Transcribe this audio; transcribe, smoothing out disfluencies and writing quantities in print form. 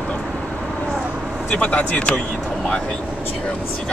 到，即係不但止係最熱，同埋係長時間。